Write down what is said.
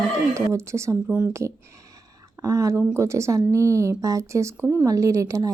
ఇంకా వచ్చేసాం రూమ్కి. ఆ రూమ్కి వచ్చేసి అన్నీ ప్యాక్ చేసుకుని మళ్ళీ రిటర్న్.